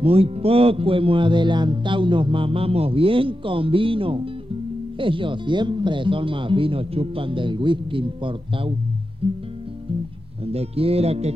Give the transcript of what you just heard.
Muy poco hemos adelantado, nos mamamos bien con vino. Ellos siempre son más finos, chupan del whisky importado. Donde quiera que